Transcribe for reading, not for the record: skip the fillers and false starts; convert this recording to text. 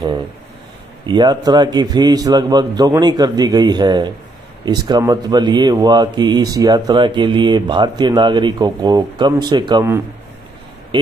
हैं। यात्रा की फीस लगभग दोगुनी कर दी गई है। इसका मतलब ये हुआ कि इस यात्रा के लिए भारतीय नागरिकों को कम से कम।